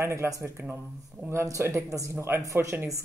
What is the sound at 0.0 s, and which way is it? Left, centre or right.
Speech, right.